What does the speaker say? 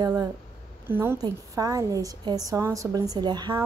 Ela não tem falhas, é só uma sobrancelha